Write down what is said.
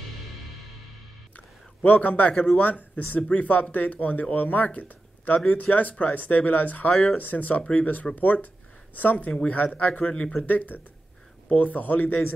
Welcome back, everyone. This is a brief update on the oil market. WTI's price stabilized higher since our previous report, something we had accurately predicted. Both the holidays